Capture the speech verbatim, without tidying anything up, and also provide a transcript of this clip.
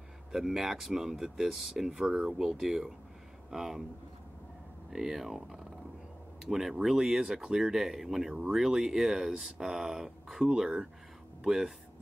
The maximum that this inverter will do. Um, you know, uh, when it really is a clear day, when it really is uh, cooler with